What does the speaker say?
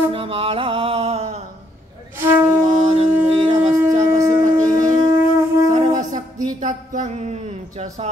माला भैरवश्च पशुपतिः सर्वशक्तितत्त्वं च।